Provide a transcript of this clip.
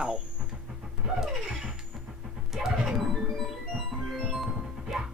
Ow.